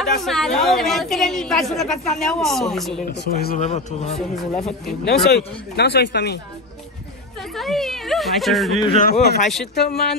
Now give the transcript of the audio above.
Não, é querendo basura pra meu homem. Sorriso leva tudo, né? Sorriso leva tudo. Dá um sorriso pra mim. Tô sorrindo. Vai te Perdi já. Ô, vai te tomar.